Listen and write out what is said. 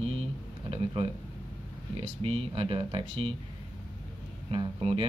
ada micro USB, ada Type C. Nah, kemudian